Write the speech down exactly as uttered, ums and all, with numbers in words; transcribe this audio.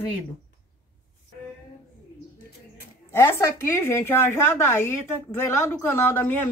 Vidro. Essa aqui, gente, é uma jadaíta, veio lá do canal da minha